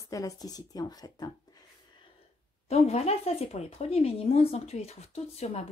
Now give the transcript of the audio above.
Élasticité en fait. Donc voilà, ça c'est pour les produits Minimoons. Donc tu les trouves toutes sur ma